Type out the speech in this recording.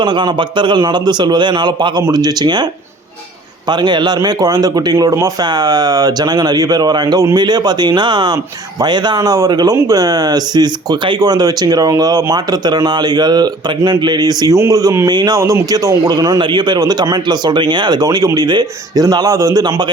கணக்கான பக்தர்கள் நடந்து செல்வதை என்னால் பார்க்க முடிஞ்சிச்சுங்க. பாருங்கள், எல்லாருமே குழந்தை குட்டிங்களோடுமா ஜனங்க நிறைய பேர் வராங்க. உண்மையிலேயே பார்த்தீங்கன்னா வயதானவர்களும் கை குழந்தை வச்சுங்கிறவங்க, மாற்றுத்திறனாளிகள், ப்ரெக்னென்ட் லேடிஸ், இவங்களுக்கு மெயினாக வந்து முக்கியத்துவம் கொடுக்கணும்னு நிறைய பேர் வந்து கமெண்ட்டில் சொல்கிறீங்க. அதை கவனிக்க முடியுது. இருந்தாலும் அது வந்து நம்ம.